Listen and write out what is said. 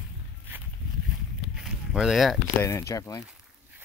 Where are they at? You say in the trampoline?